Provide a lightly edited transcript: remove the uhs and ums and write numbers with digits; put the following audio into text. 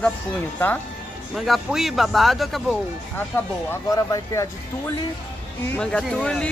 Punho, tá? Manga punho e babado acabou. Acabou. Agora vai ter a de tule e manga tule.